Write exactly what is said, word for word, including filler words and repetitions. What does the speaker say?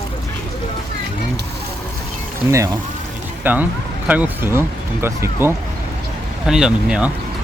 음, 좋네요. 이 식당 칼국수 돈가스 있고 편의점 있네요.